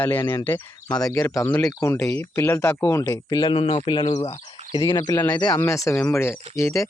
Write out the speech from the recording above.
అని అంటే మా దగ్గర పందులు ఎక్కువ ఉంటాయి, పిల్లలు తక్కువ ఉంటాయి. పిల్లలు ఉన్న పిల్లలు ఎదిగిన పిల్లల్ని అయితే అమ్మేస్తాం వెంబడే. అయితే.